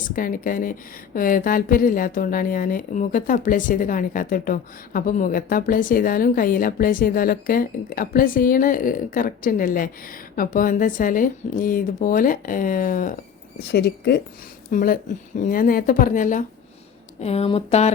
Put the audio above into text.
കാണിക്കാൻ താല്പര്യമില്ലാത്തതുകൊണ്ടാണ് ഞാൻ മുഖത്ത് അപ്ലൈ ചെയ്ത് കാണിക്കാത്തത് കേട്ടോ. അപ്പോൾ മുഖത്ത് അപ്ലൈ ചെയ്താലും കയ്യിൽ അപ്ലൈ ചെയ്താലൊക്കെ അപ്ലൈ ചെയ്യണ കറക്റ്റ് തന്നെയല്ലേ. അപ്പോൾ എന്താ വെച്ചാൽ ഇതുപോലെ ശരിക്ക് നമ്മൾ ഞാൻ നേരത്തെ പറഞ്ഞല്ലോ, മുത്താറി.